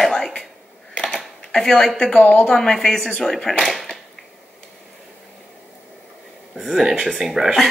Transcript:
I like. I feel like the gold on my face is really pretty. This is an interesting brush.